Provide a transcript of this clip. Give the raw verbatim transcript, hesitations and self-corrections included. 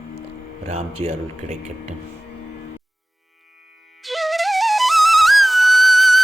ராம்ஜி அருள் கிடைக்கட்டும்.